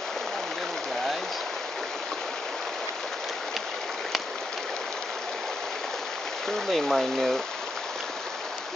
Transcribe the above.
Little guys. Truly minute.